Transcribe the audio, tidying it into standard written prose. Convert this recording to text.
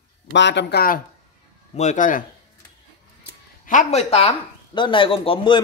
300k 10 cây này. H18 đơn này gồm có 10.